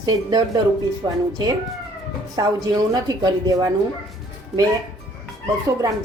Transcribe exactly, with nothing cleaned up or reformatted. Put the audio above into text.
સેજ દરદરું પીસવાનું છે, સાવ ઝીણું નથી કરી દેવાનું. મેં બસો ગ્રામ.